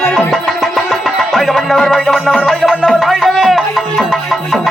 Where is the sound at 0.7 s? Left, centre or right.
Centre.